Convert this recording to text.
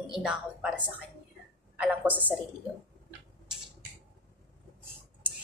Inahon para sa kanya. Alam ko sa sarili ko.